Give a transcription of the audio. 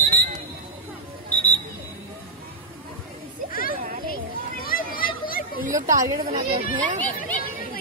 इन लोग टारगेट बना के रखे हैं।